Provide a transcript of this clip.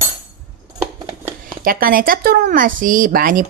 약간의 짭조름한 맛이 많이